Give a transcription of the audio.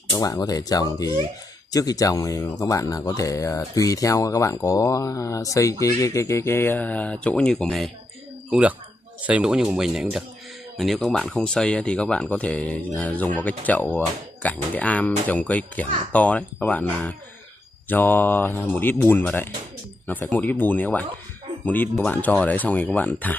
Các bạn có thể trồng thì trước khi trồng thì các bạn là có thể tùy theo các bạn có xây cái chỗ như của này cũng được, xây chỗ như của mình này cũng được. Nếu các bạn không xây thì các bạn có thể dùng vào cái chậu cảnh, cái am trồng cây kiểng to đấy, các bạn là cho một ít bùn vào đấy, nó phải một ít bùn đấy các bạn, một ít các bạn cho vào đấy, xong rồi các bạn thả.